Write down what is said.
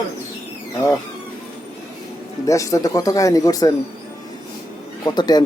হ্যাঁ, দেশ তো কত কাহিনী করছেন, কত টেনশন।